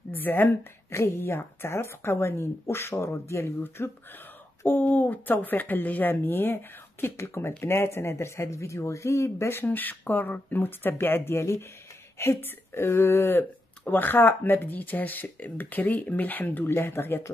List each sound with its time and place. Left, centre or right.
0.1 s a woman's voice: left